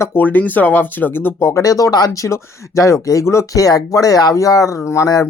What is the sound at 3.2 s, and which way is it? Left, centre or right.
Speech, left.